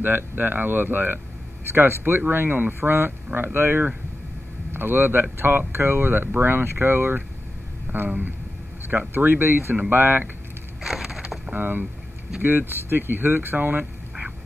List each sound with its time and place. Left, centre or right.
0.0 s speech: right
1.7 s speech: right
9.1 s speech: right
10.8 s wood: centre
11.5 s speech: right